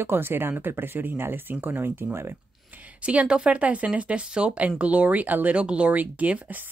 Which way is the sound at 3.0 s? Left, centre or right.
Centre.